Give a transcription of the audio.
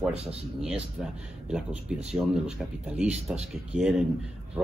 Fuerza siniestra de la conspiración de los capitalistas que quieren.